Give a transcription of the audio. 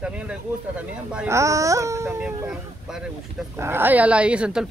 También le gusta, también va. Yo quiero compartir también para un par de buchitas con Ah, ya la hizo entonces.